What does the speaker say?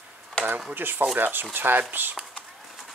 We'll just fold out some tabs.